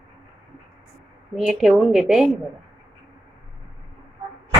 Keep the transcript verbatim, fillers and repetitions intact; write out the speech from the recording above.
मी हे ठेवून घेते. हे बघा.